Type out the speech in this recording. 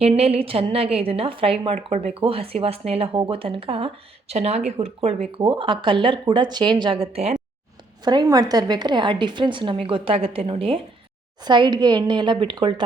ಎಣ್ಣೆಯಲ್ಲಿ ಚೆನ್ನಾಗಿ ಇದನ್ನು ಫ್ರೈ ಮಾಡ್ಕೊಳ್ಬೇಕು. ಹಸಿ ವಾಸನೆ ಎಲ್ಲ ಹೋಗೋ ತನಕ ಚೆನ್ನಾಗಿ ಹುರ್ಕೊಳ್ಬೇಕು. ಆ ಕಲ್ಲರ್ ಕೂಡ ಚೇಂಜ್ ಆಗುತ್ತೆ. ಫ್ರೈ ಮಾಡ್ತಾ ಇರ್ಬೇಕಾದ್ರೆ ಆ ಡಿಫ್ರೆನ್ಸ್ ನಮಗೆ ಗೊತ್ತಾಗುತ್ತೆ ನೋಡಿ. ಸೈಡ್ಗೆ ಎಣ್ಣೆ ಎಲ್ಲ ಬಿಟ್ಕೊಳ್ತಾ.